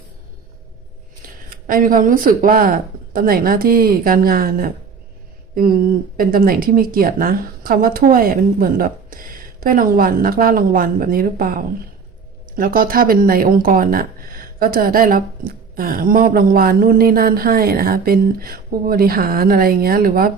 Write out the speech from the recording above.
ไอมีความรู้สึกว่าตำแหน่งหน้าที่การงานน่ะเป็นตำแหน่งที่มีเกียรตินะคำว่าถ้วยเป็นเหมือนแบบ ถ้วยรางวัลนักล่ารางวัลแบบนี้หรือเปล่า แล้วก็ถ้าเป็นในองค์กรน่ะก็จะได้รับ มอบรางวัลนู่นนี่นั่นให้นะคะเป็นผู้บริหารอะไรอย่างเงี้ยหรือว่า